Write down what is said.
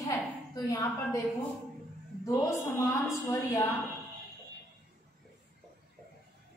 है। तो यहाँ पर देखो दो समान स्वर या।